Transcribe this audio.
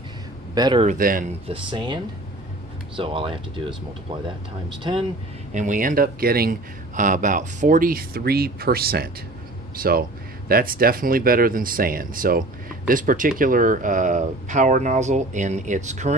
Better than the sand. So all I have to do is multiply that times 10, and we end up getting about 43%. So that's definitely better than sand. So this particular power nozzle in its current